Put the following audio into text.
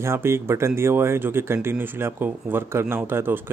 यहाँ पे एक बटन दिया हुआ है जो कि कंटिन्यूसली आपको वर्क करना होता है, तो उसके।